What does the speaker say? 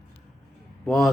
Boğaz.